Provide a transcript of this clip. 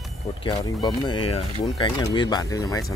Cột kèo đinh bấm này, bốn cánh là nguyên bản theo nhà máy sản.